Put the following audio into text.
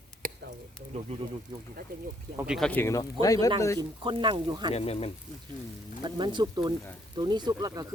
เตา โยกโยกโยกโยกโยก แล้วจะยกเขียง เขากินข้าวเคียงกันเนาะ คนก็นั่งกินคนนั่งอยู่หัน แม่นแม่นแม่น บัดมันสุกตัวนี้สุกแล้วก็